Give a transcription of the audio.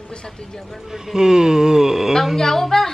Gue 1 jaman baru dia. Tanggung jawab lah.